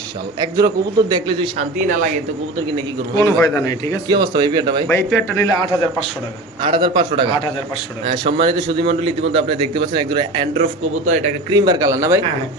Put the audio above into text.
এক জোড়া কবুতর দেখলে যদি শান্তি না লাগে তো কবুতর কিনে কি করবো? কোনো ফায়দা নাই, ঠিক আছে। কি অবস্থা ভাই পেয়ারটা ভাই? ভাই পেয়ারটা নিলে 8500 টাকা। 8500 টাকা। 8500 টাকা। সম্মানিত সুধী মণ্ডলী, ইতিমধ্যে আপনি দেখতে পাচ্ছেন এক জোড়া অ্যান্ড্রফ কবুতর, এটা একটা ক্রিমবার কালার না ভাই? হ্যাঁ।